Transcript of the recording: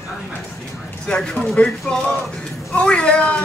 Is that Quick Ball? Oh yeah!